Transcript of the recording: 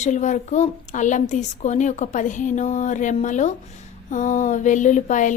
వరకు అల్లం తీసుకొని ఒక 15 రెమ్మలు వెల్లుల్లిపాయలు.